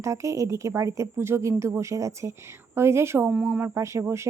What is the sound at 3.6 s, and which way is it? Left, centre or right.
Speech, right.